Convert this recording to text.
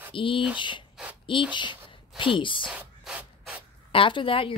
each piece. After that, you're